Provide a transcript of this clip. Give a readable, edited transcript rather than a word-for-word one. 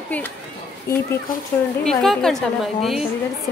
ఈ పీకాక్ చూడండి, వైట్ గా చాలా బాగుంటుంది.